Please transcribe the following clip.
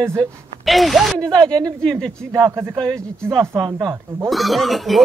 Kandi izagenda ibyimbye nta kazi kayo kizasandara. Ubundi mwene.